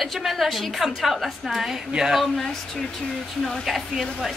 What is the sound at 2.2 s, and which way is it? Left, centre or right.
A woman's voice, centre.